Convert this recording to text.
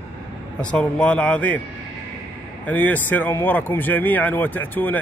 أسأل الله العظيم أن ييسر أموركم جميعا وتأتون.